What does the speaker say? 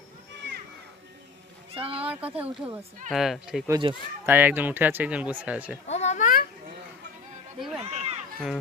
সব আমার কথা উঠে বসে। হ্যাঁ ঠিক, ওই যে তাই একজন উঠে আছে, একজন বসে আছে। ও মামা দেখবেন। হুম।